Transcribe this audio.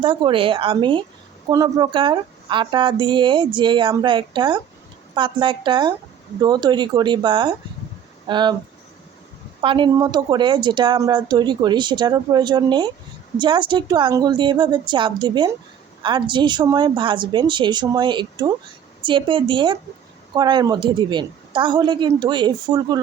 করে আমি কোনো প্রকার আটা দিয়ে যে আমরা একটা পাতলা একটা ডো তৈরি করি বা পানির মতো করে যেটা আমরা তৈরি করি সেটারও প্রয়োজন নেই। জাস্ট একটু আঙ্গুল দিয়ে এভাবে চাপ দিবেন, আর যেই সময় ভাজবেন সেই সময় একটু চেপে দিয়ে কড়াইয়ের মধ্যে দিবেন, তাহলে কিন্তু এই ফুলগুলো।